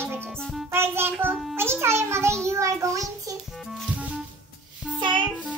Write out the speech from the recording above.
Languages. For example, when you tell your mother you are going to serve.